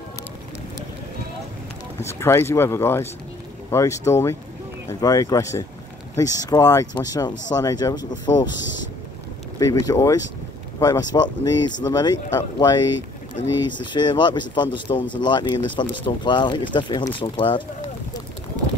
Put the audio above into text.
It's crazy weather, guys. Very stormy and very aggressive. Please subscribe to my channel, Sign Age Evans with the Force be with you always. Pray my spot, the needs of the many outweigh the needs of the sheer. There might be some thunderstorms and lightning in this thunderstorm cloud. I think it's definitely a thunderstorm cloud.